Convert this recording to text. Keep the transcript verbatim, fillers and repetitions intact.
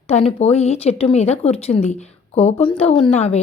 తను పోయి చెట్టు మీద కూర్చుంది. కోపంతో ఉన్న.